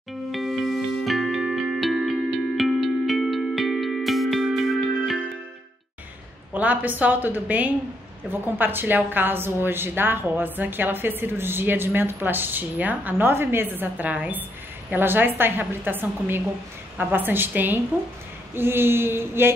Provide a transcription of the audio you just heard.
Olá pessoal, tudo bem? Eu vou compartilhar o caso hoje da Rosa, que ela fez cirurgia de mentoplastia há 9 meses atrás. Ela já está em reabilitação comigo há bastante tempo. E aí,